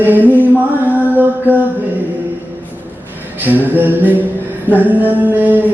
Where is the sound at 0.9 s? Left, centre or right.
Right.